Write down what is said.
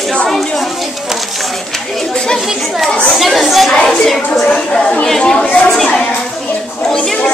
We never.